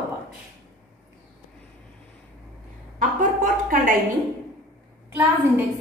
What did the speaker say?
Part. Upper part containing class index.